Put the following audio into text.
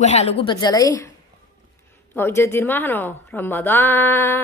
Waxaa lagu bedelay, waa ujeediin maahno, Ramadaan.